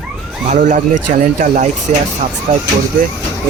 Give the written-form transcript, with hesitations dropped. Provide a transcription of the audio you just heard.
ভালো লাগলে চ্যানেলটা like, share, subscribe করবে।